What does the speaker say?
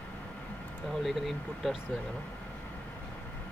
তাহলে এখানে ইনপুটটা আসছে না কেন?